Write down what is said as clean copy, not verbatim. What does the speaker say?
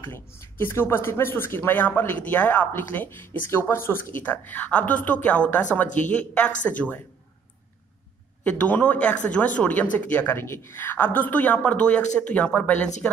लें किसके उपस्थिति में, शुष्क, मैं यहाँ पर लिख दिया है, आप लिख लें इसके ऊपर शुष्क ईथर। अब दोस्तों क्या होता है समझिए, ये एक्स जो है, ये दोनों एक्स जो है सोडियम से क्रिया करेंगे। अब दोस्तों यहाँ पर दो एक्स है तो यहाँ पर बैलेंसिंग।